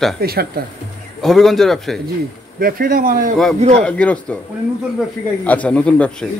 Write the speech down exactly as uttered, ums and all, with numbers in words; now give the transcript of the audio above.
এই সারটা হবিগঞ্জের ব্যবসায়ী? জি, ব্যবসায়ী না মানে গৃহস্থ, উনি নতুন ব্যবসায়ী। আচ্ছা, নতুন ব্যবসায়ী।